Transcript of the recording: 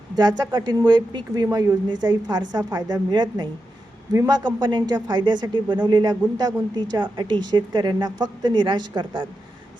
जाचक अटींमुळे पीक विमा योजनेचाही फारसा फायदा मिळत नाही. विमा कंपन्यांच्या फायद्यासाठी बनवलेल्या गुंतागुंतीच्या अटी शेतकऱ्यांना फक्त निराश करतात.